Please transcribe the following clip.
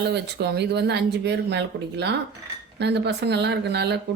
வச்சுக்கோங்க. இது வந்து 5 பேருக்கு மேலே குடிக்கலாம். நான் இந்த பசங்கள்லாம் இருக்கனால.